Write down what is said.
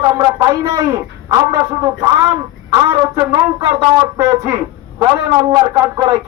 আমরা পাই নাই, আমরা শুধু ধান আর হচ্ছে নৌকার দাওয়াত পেয়েছি। বলেন আল্লাহর কাঠগড়ায়।